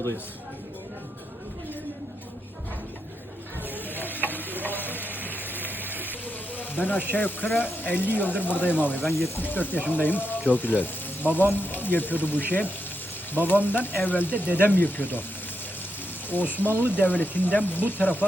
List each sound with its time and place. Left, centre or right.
3.8 s frying: left
6.6 s speech: left
9.1 s speech: left
9.4 s speech: left
16.5 s speech: left